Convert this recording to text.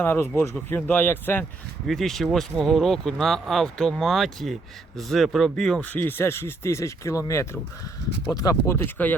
На розборочку Hyundai Accent 2008 року на автоматі з пробігом 66 тисяч кілометрів. Подкапоточка.